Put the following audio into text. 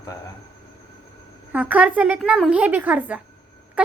आता. हा, खर्चलेत ना, मग हे बी खर्च.